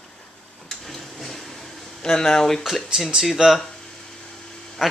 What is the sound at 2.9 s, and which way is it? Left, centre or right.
Speech, centre.